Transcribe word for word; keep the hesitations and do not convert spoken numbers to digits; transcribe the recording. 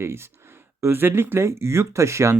Özellikle yük taşıyan